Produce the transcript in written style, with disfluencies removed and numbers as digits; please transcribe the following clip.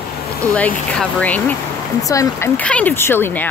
leg covering, and so I'm kind of chilly now.